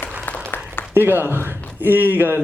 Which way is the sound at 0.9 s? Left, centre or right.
Right.